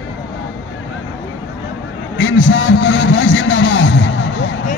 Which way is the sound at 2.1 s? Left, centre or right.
Left.